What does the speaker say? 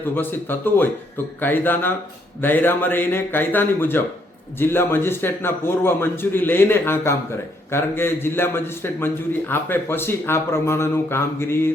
ઉપસ્થિત થતું હોય તો કાયદાના દાયરામાં રહીને કાયદાની મુજબ જિલ્લા મજિસ્ટ્રેટના પૂર્વ મંજૂરી લઈને આ કામ કરે, કારણ કે જિલ્લા મજિસ્ટ્રેટ મંજૂરી આપે પછી આ પ્રમાણેનું કામગીરી.